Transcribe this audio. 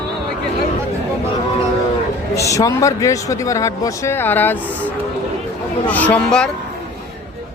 সোমবার বৃহস্পতিবার হাট বসে, আর আজ সোমবার।